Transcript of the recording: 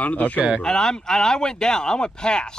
Onto the shoulder. And I went down. I went past.